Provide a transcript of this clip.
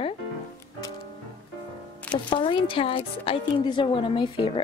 The following tags, I think these are one of my favorite.